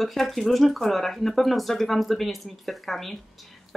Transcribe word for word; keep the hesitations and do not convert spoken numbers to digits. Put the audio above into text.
To kwiatki w różnych kolorach i na pewno zrobię Wam zdobienie z tymi kwiatkami.